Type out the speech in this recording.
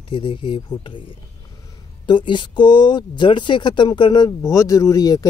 ये देखिए ये फूट रही है। तो इसको जड़ से ख़त्म करना बहुत ज़रूरी है।